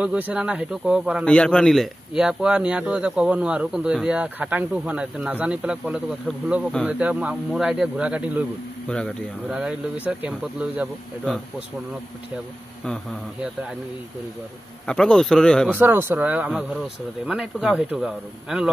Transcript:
গৈছে না নাই সেইটো ক'ব পৰা নাই। ইয়াৰ পৰা নিলে? ইয়াৰ পৰা নিয়াটো এতিয়া ক'ব নোৱাৰো, কিন্তু এতিয়া খাটাংটো হোৱা নাই, নাজানি পেলাই ক'লেতো কথাটো ভুল হ'ব। কিন্তু এতিয়া মোৰ আইডিয়া ঘোঁৰা কাটি লৈ গ'ল। ঘোঁৰা কাটি, ঘোঁৰা গাড়ী লৈ গৈছে, কেম্পত লৈ যাব, এইটো আকৌ পষ্টমৰ্টমত পঠিয়াব, সিহঁতে আনি কৰিব আৰু। আপোনালোকৰ ওচৰৰে হয়? ওচৰৰ, আমাৰ ঘৰৰ ওচৰতে, মানে এইটো গাঁও সেইটো গাঁও আৰু।